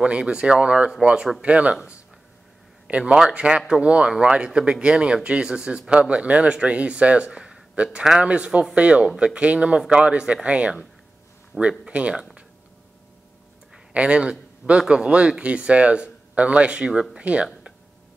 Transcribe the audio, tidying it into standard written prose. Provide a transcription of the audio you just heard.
When he was here on earth was repentance. In Mark chapter 1, right at the beginning of Jesus' public ministry, he says, "The time is fulfilled, the kingdom of God is at hand. Repent." And in the book of Luke, he says, unless you repent,